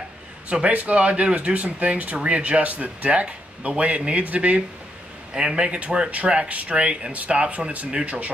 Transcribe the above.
So basically all I did was do some things to readjust the deck the way it needs to be and make it to where it tracks straight and stops when it's in neutral. So